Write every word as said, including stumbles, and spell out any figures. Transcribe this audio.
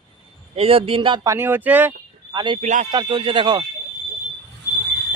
এই যে দিন রাত পানি হচ্ছে আর এই প্লাস্টার চলছে দেখো।